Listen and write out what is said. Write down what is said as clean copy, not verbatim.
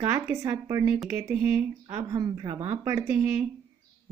के साथ पढ़ने कहते हैं। अब हम रवां पढ़ते हैं।